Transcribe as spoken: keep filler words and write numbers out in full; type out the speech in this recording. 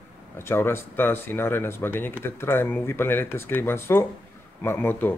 Chaurasta, Sinaran dan sebagainya. Kita try movie paling latest sekali masuk, Mak Motor.